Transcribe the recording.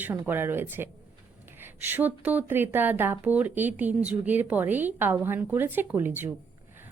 করা রয়েছে। সত্য, ত্রেতা, দ্বাপর এই তিন যুগের পরেই আহ্বান করেছে কলিযুগ।